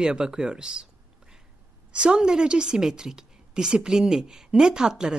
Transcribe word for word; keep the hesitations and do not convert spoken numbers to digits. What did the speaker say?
Bakıyoruz. Son derece simetrik, disiplinli, net hatlara.